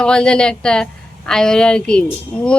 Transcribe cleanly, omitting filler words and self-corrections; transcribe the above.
কেমন যেন একটা আয়ের আর কি।